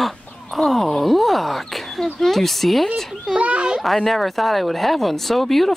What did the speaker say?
Oh, look. Do you see it? I never thought I would have one so beautiful.